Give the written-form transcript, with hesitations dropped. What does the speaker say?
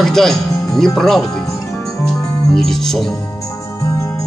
Никогда ни правдой, ни лицом.